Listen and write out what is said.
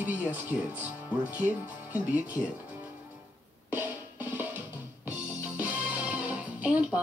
PBS Kids, where a kid can be a kid. And